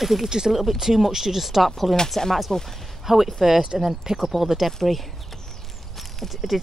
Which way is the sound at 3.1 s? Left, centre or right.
Centre.